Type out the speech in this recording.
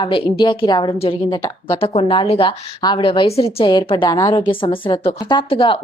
ఆవిడ ఇండియాకి రావడం జరిగిందట. గత కొన్నాళ్లుగా ఆవిడ వయసు రీత్యా ఏర్పడ్డ అనారోగ్య సమస్యలతో హఠాత్తుగా